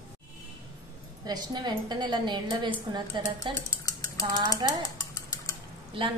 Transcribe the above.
బ్రష్ని వెంటనే ఇలా నీళ్ళలో వేసుకున్న తర్వాత బాగా ఇలా.